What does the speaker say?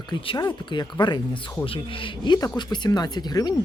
Такий чай, такий як варення схожий. І також по 17 гривень.